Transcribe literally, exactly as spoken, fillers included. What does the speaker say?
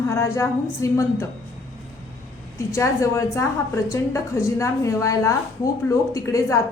महाराजाहून श्रीमंत. तिच्याजवळचा हा प्रचंड खजिना मिळवायला खूप लोक तिकडे जातात.